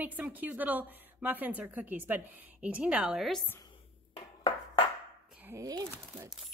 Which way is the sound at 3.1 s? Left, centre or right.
Centre.